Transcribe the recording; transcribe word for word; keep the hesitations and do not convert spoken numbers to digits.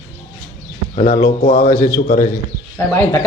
અને આ લોકો આવે છે, શું કરે છે? સાહેબ, આઈને ધક્કા.